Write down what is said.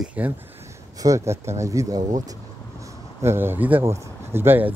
Föltettem egy videót, egy bejegyzést.